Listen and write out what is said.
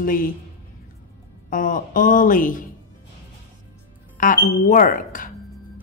Early at work.